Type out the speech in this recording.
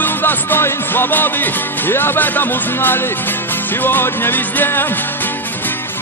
Был достоин свободы, и об этом узнали сегодня везде.